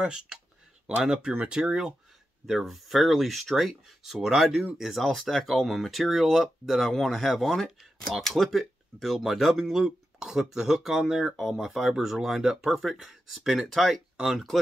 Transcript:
Line up your material. They're fairly straight. So what I do is I'll stack all my material up that I want to have on it. I'll clip it, build my dubbing loop, clip the hook on there. All my fibers are lined up perfect. Spin it tight, unclip.